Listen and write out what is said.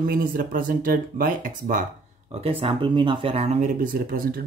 Mean is represented by x bar. Okay, sample mean of a random variable is represented